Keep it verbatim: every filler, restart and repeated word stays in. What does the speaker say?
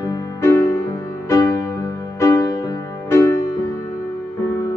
(no speech)